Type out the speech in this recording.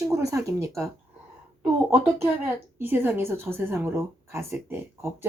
친구를 사귑니까? 또 어떻게 하면 이 세상에서 저 세상으로 갔을 때 걱정